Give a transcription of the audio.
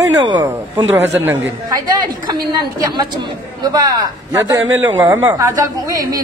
Maina 15,000 nanggen? Haida rikaminan dike ang·machim. Noba. Iade MLA ong·a ama? 5000 MLA.